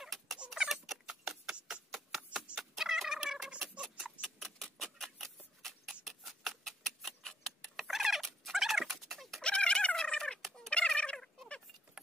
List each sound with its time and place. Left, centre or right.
0.6 s rodents: centre
1.9 s a sound: centre
2.3 s cat: centre
2.8 s fowl: centre
3.3 s turkey: centre
3.8 s a sound: centre
7.8 s cat: centre
9.4 s cat: centre
10.7 s fowl: left